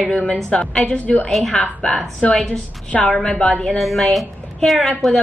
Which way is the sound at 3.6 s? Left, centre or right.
Centre.